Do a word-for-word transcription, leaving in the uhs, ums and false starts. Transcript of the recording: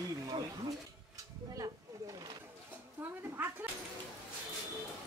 তোমার ভাত।